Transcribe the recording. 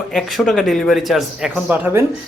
100 টাকা delivery charge এখন পাঠাবেন।